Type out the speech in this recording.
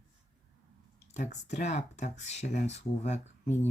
Tak zdrap, tak z 7 słówek minimum.